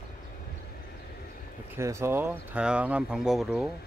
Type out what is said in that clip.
이렇게 해서 다양한 방법으로.